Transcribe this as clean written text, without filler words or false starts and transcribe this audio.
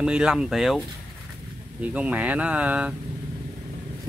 25 triệu. Thì con mẹ nó.